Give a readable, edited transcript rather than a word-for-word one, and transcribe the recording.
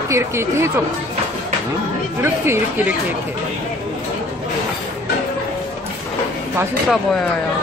이렇게 이렇게 해줘. 이렇게 이렇게 이렇게 이렇게. 맛있어 보여요.